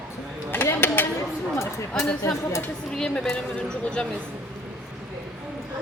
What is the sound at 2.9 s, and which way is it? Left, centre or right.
A woman's voice, centre.